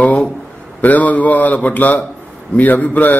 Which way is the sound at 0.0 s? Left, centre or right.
Left.